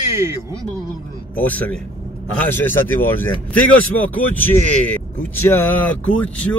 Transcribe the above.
8 je. Aha, 6 sati vožnje. Stigo smo kući! Kuća, kuću.